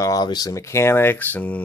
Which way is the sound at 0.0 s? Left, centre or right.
Left.